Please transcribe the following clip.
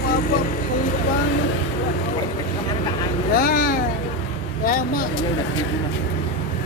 Apa pelit banget. Ya, lama.